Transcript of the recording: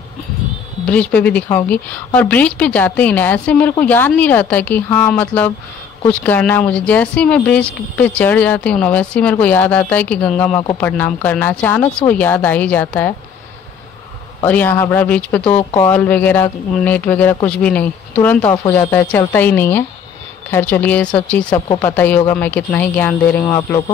Bridge पे भी दिखाऊंगी। और ब्रिज पे जाते ही ना ऐसे मेरे को याद नहीं रहता कि हाँ मतलब कुछ करना है मुझे। जैसे ही मैं ब्रिज पे चढ़ जाती हूँ ना वैसे ही मेरे को याद आता है कि गंगा माँ को प्रणाम करना, अचानक से वो याद आ ही जाता है। और यहाँ हावड़ा ब्रिज पे तो कॉल वगैरह नेट वगैरह कुछ भी नहीं, तुरंत ऑफ हो जाता है, चलता ही नहीं है। खैर चलिए, ये सब चीज़ सबको पता ही होगा, मैं कितना ही ज्ञान दे रही हूँ आप लोगों को।